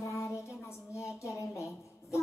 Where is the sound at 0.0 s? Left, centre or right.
Left.